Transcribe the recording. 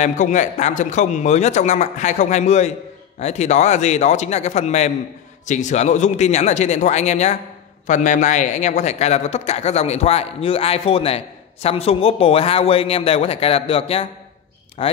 Mềm công nghệ 8.0 mới nhất trong năm 2020. Đấy, thì đó là gì? Đó chính là cái phần mềm chỉnh sửa nội dung tin nhắn ở trên điện thoại anh em nhé. Phần mềm này anh em có thể cài đặt vào tất cả các dòng điện thoại như iPhone này, Samsung, Oppo, Huawei, anh em đều có thể cài đặt được nhé. Đấy.